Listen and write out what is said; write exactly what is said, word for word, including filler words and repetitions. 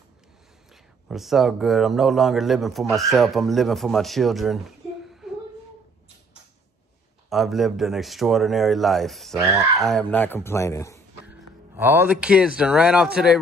But it's all good. I'm no longer living for myself. I'm living for my children. I've lived an extraordinary life, so I, I am not complaining. All the kids done ran off to their